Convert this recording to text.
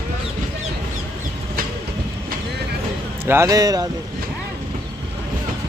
Radhe Radhe.